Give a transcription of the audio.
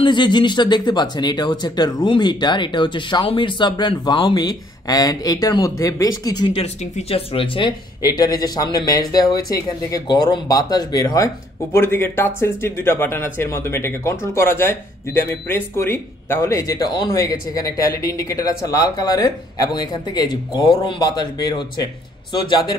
যে জিনিসটা দেখতে পাচ্ছেন এটা হচ্ছে একটা রুম হিটার। এটা হচ্ছে Xiaomiর sub brand Viomi, and এটার মধ্যে বেশ কিছু ইন্টারেস্টিং ফিচার্স রয়েছে। এটার এই যে সামনে ম্যাচ দেওয়া হয়েছে, এখান থেকে গরম বাতাস বের হয়। উপরের দিকে টাচ সেন্সিটিভ দুইটা বাটন আছে, এর মাধ্যমে এটাকে কন্ট্রোল করা যায়। যদি আমি প্রেস করি তাহলে এই যেটা অন হয়ে গেছে, এখানে একটা এলইডি ইন্ডিকেটর আছে লাল কালারের, এবং এখান থেকে এই যে গরম বাতাস বের হচ্ছে। সো যাদের